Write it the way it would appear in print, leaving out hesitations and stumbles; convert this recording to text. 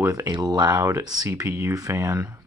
With a loud CPU fan.